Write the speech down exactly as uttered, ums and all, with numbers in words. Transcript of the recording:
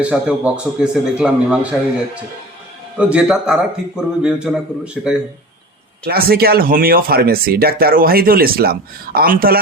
সাথেও পক্সো কেসে দেখলাম মীমাংসা হয়ে যাচ্ছে। তো যেটা তারা ঠিক করবে, বিবেচনা করবে, সেটাই হবে। Classical homeo pharmacy, doctor Wahidul Islam, Amtala.